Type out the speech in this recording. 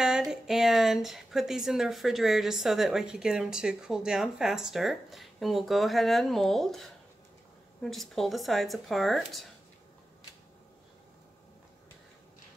And put these in the refrigerator just so that I could get them to cool down faster. And we'll go ahead and unmold. And just pull the sides apart.